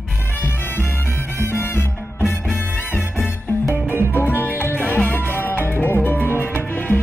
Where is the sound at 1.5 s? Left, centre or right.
Left.